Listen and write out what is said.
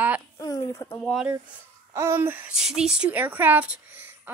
And you put the water. These two aircraft.